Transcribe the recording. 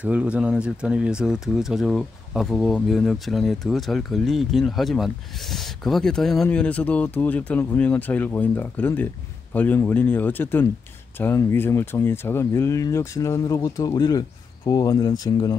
덜 의존하는 집단에 비해서 더 자주 아프고 면역 질환에 더 잘 걸리긴 하지만 그 밖에 다양한 면에서도 두 집단은 분명한 차이를 보인다. 그런데 발병 원인이 어쨌든 장미생물총이 자가 면역 질환으로부터 우리를 보호한다는 증거는